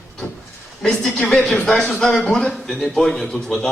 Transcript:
Ми стільки вип'ємо, знаєш, що з нами буде? Ти не поняв, тут вода.